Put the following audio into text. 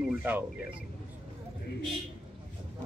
उल्टा हो गया सब।